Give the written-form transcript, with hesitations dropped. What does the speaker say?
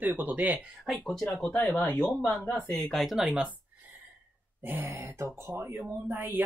ということで、はい、こちら答えは4番が正解となります。こういう問題嫌。